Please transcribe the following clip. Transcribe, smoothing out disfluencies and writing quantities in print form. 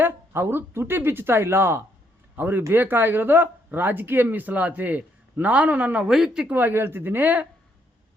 ಅವರು ತುಟಿ ಬಿಚ್ಚುತ್ತಾ ಇಲ್ಲ. ಅವ್ರಿಗೆ ಬೇಕಾಗಿರೋದು ರಾಜಕೀಯ ಮೀಸಲಾತಿ. ನಾನು ನನ್ನ ವೈಯಕ್ತಿಕವಾಗಿ ಹೇಳ್ತಿದ್ದೀನಿ.